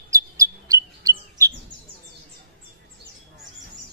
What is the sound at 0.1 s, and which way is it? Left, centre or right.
Bird, centre.